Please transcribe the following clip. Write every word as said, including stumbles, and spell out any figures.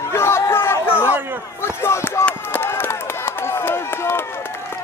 You're up, you're up, you're up. Let's go, Chalk. Let's go, Chalk.